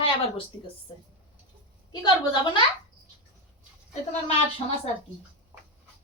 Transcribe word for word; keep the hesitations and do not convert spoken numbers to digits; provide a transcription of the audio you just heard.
আবার বসতি করছে। কি করবো, যাবো না? এ তোমার মার সমাচার কি?